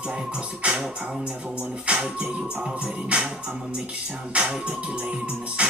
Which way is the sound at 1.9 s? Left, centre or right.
Right.